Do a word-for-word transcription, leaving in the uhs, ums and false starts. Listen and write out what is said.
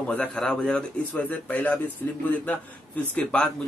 मजा खराब हो जाएगा। तो इस वजह से पहले आप इस फिल्म को देखना, फिर उसके बाद मुझे।